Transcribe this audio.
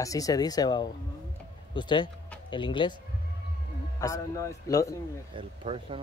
Así se dice, babo. ¿Usted? ¿El inglés? I don't know, speak English. El personal.